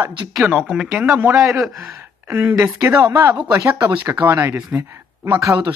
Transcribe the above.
10キロのお米券がもらえるんですけど、まあ僕は100株しか買わないですね。まあ買うと。